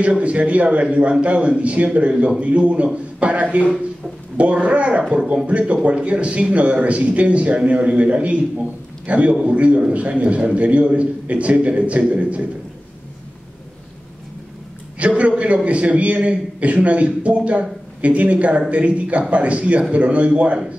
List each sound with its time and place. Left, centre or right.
0.2 s a man's voice: right
5.2 s speech: centre
5.5 s a man's voice: right
15.0 s a man's voice: right